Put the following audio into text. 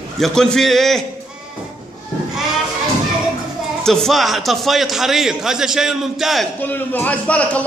يكون فيه إيه؟ طفاية حريق. هذا شيء ممتاز. قولوا لمعاذ بارك الله.